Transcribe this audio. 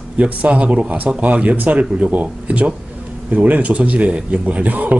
역사학으로 가서 과학 역사를 보려고 했죠. 그래서 원래는 조선시대 연구하려고.